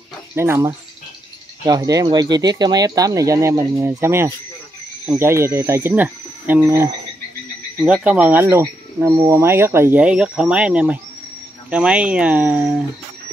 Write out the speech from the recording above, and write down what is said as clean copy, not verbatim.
Để nằm á. Rồi để em quay chi tiết cái máy F8 này cho anh em mình xem nha. Em trở về thì tài chính nè. Em rất cảm ơn anh luôn. Nó mua máy rất là dễ, rất thoải mái anh em ơi. Cái máy.